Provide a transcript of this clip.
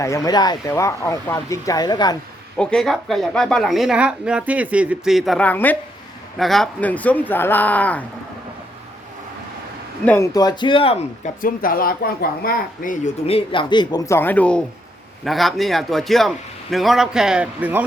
ยังไม่ได้ แต่ว่าเอาความจริงใจแล้วกัน โอเคครับก็อยากได้บ้านหลังนี้นะฮะเนื้อที่ 44 ตารางเมตรนะครับ1ซุ้มศาลา1ตัวเชื่อมกับซุ้มศาลากว้างขวางมากนี่อยู่ตรงนี้อย่างที่ผมส่องให้ดู นะครับนี่ตัวเชื่อม1ห้องรับแขก1ห้อง